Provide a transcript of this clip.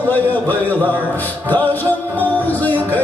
Была, даже музыка.